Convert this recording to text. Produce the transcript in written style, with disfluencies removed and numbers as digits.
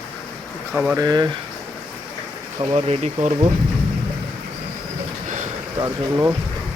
খামারে খাবার রেডি করব, তার জন্য।